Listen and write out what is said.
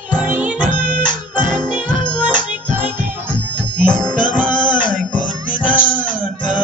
மொழியிலும் வார்த்தை ஒவ்வொன்றை கொய்தேன். மொத்தமாய் கோர்த்துதான்.